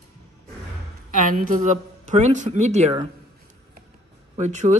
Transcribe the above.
And the print media, we choose.